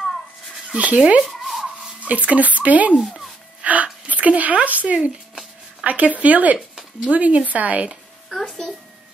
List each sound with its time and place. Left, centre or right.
0.7 s speech: right
1.2 s zipper: centre
2.0 s speech: right
3.6 s a sound: right
4.6 s speech: right
8.3 s a child's voice: centre